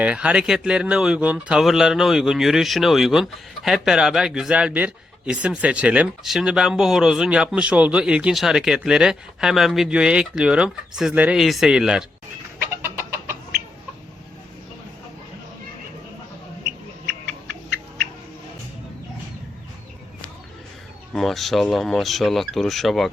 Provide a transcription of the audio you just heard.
Hareketlerine uygun, tavırlarına uygun, yürüyüşüne uygun hep beraber güzel bir isim seçelim. Şimdi ben bu horozun yapmış olduğu ilginç hareketleri hemen videoya ekliyorum. Sizlere iyi seyirler. Maşallah maşallah, duruşa bak.